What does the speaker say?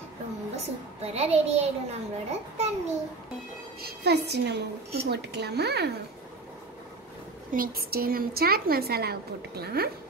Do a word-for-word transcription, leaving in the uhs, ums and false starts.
ரொம்ப சூப்பராக ரெடி ஆகிடும் நம்மளோட தண்ணி. ஃபஸ்ட்டு நம்ம உப்பு போட்டுக்கலாமா? நெக்ஸ்ட்டு நம்ம சாட் மசாலாவை போட்டுக்கலாம்.